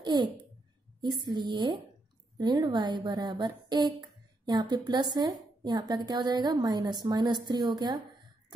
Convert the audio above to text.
1, इसलिए ऋण y बराबर 1। यहाँ पे प्लस है, यहाँ पे आके क्या हो जाएगा माइनस, -3 हो गया। तो।